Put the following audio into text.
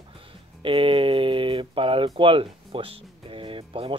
para el cual pues podemos